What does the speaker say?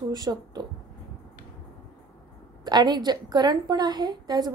होऊ शकतो आणि करंट पण आहे, त्याचबरोबर.